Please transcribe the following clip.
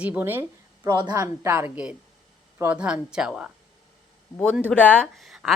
জীবনের প্রধান টার্গেট, প্রধান চাওয়া। বন্ধুরা।